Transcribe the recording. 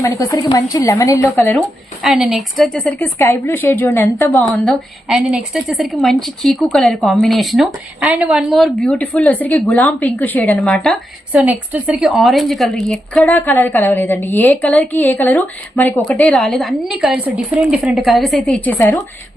మనకి వచ్చేసరికి మంచి lemon yellow colour. And next వచ్చేసరికి sky blue shade చూడండి ఎంత బాగుందో. అండ్ నెక్స్ట్ వచ్చేసరికి మంచి చీకు colour combination. And one more beautiful వచ్చేసరికి గులాం పింక్ షేడ్ అనమాట. సో నెక్స్ట్ వచ్చేసరికి ఆరెంజ్ కలర్. ఎక్కడా కలర్ కలవలేదండి. ఏ కలర్ కి ఏ కలరు మనకి ఒకటే రాలేదు. అన్ని colours different different colours అయితే ఇచ్చేసారు.